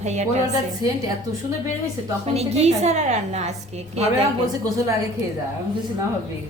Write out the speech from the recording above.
পোলাওটার Saint এত সুন্দর বের হয়েছে তখন থেকে মানে ঘি ছাড়া রান্না আজকে। ভাবে আমি বলছি গোসল আগে খেয়ে যা, আমি বলছি না ভাবি।